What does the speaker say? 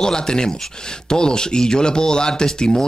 la tenemos, todos. Y yo le puedo dar testimonio.